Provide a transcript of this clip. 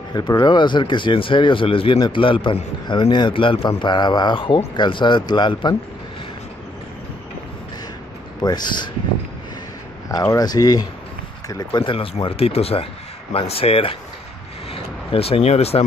El problema va a ser que si en serio se les viene Tlalpan, Avenida de Tlalpan para abajo, Calzada de Tlalpan, pues ahora sí que le cuenten los muertitos a Mancera. El señor está